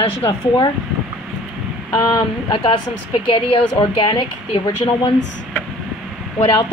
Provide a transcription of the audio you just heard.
I got 4. I got some SpaghettiOs organic, the original ones, without